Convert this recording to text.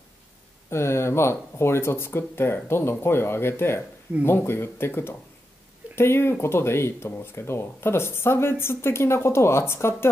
まあ、法律を作ってどんどん声を上げて文句言っていくと、っていうことでいいと思うんですけど、ただ差別的なことを扱って。